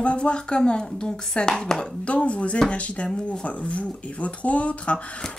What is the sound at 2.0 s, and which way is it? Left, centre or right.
Speech, left.